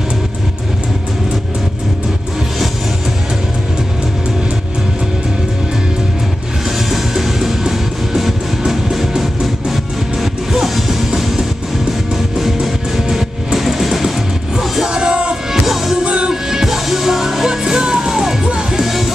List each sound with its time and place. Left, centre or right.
6.9 s music: centre
14.9 s music: centre
15.6 s music: centre